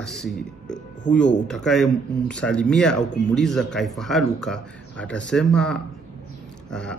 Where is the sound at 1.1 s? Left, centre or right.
Left.